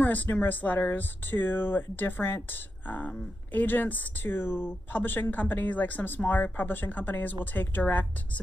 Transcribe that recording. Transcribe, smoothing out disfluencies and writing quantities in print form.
Numerous, numerous letters to different agents, to publishing companies. Like some smaller publishing companies will take direct.